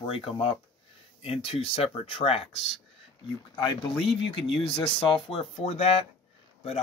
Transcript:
Break them up into separate tracks. I believe you can use this software for that, but